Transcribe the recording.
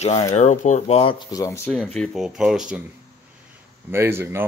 Giant Aeroport box, because I'm seeing people posting amazing numbers.